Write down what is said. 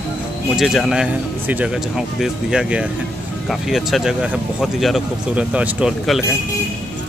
मुझे जाना है उसी जगह जहाँ उपदेश दिया गया है। काफ़ी अच्छा जगह है, बहुत ही ज़्यादा खूबसूरत और हिस्टोरिकल है।